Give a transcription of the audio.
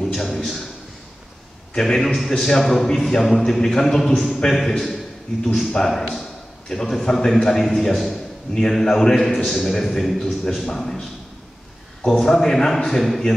Mucha risa. Que Venus te sea propicia multiplicando tus peces y tus panes, que no te falten caricias ni el laurel que se merecen tus desmanes. Cofrade en ángel y en